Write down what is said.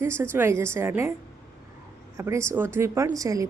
સચવાઈ જશે અને આપણે શોધવી પણ સહેલી.